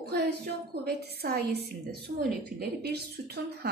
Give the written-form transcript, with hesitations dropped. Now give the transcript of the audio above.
Bu kohezyon kuvveti sayesinde su molekülleri bir sütun